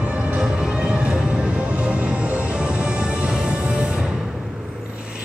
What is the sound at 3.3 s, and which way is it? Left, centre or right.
Music, centre.